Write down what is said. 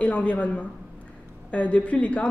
Et l'environnement. De plus, les corps